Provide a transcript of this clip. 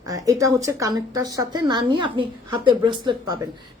এটা হচ্ছে কানেরটার সাথে না নিয়ে আপনি হাতে ব্রেসলেট পাবেন।